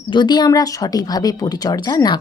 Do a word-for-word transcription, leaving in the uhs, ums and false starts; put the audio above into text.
যদি আমরা সঠিকভাবে পরিচর্যা না।